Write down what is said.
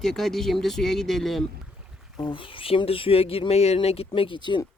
Hadi şimdi suya gidelim. Of, şimdi suya girme yerine gitmek için.